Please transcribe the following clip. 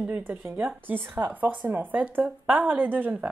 De Littlefinger qui sera forcément faite par les deux jeunes femmes.